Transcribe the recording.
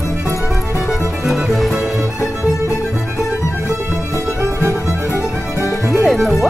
Feel it in the